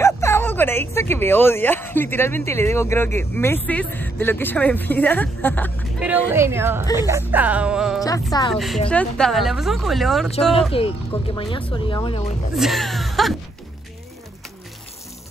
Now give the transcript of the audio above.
Estamos con Aixa, que me odia. Literalmente le debo creo que meses de lo que ella me pida. Pero bueno, acá estamos. Ya está, o sea. Ya está, la pasamos como el orto. Yo creo que con que mañana sobrevivamos la vuelta.